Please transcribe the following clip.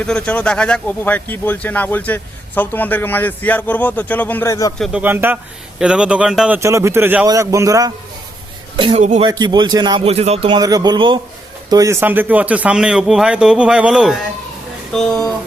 ভিতরে চলো দেখা যাক অপু ভাই কি বলছে না বলছে, সব তোমাদেরকে মাঝে শেয়ার করবো। তো চলো বন্ধুরা, এই দেখছো দোকানটা, এ দেখো দোকানটা। তো চলো ভিতরে যাওয়া যাক বন্ধুরা, অপু ভাই কি বলছে না বলছে সব তোমাদেরকে বলবো। তো এই যে সামনে দেখতে পাচ্ছ সামনে অপু ভাই। তো অপু ভাই বলো। তো।